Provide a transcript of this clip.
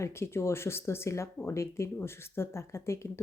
আর কিছু অসুস্থ ছিলাম অনেকদিন, অসুস্থ থাকাতে কিন্তু।